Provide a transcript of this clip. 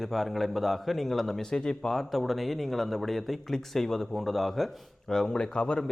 பாருங்கள் என்பதாக நீங்கள் அந்த மெசேஜை பார்த்த உடனேயே நீங்கள் அந்த விடயத்தை கிளிக் செய்வது போன்றதாக உங்களை கவரும்.